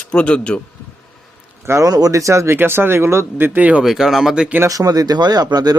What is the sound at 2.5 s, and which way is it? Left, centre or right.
Speech, right.